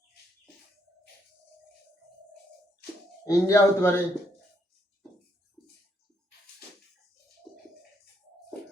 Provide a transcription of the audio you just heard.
India হতে পারে।